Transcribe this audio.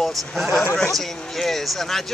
After 18 years, and I just.